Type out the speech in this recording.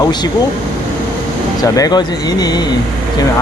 Out이고, 자, magazine in이 지금.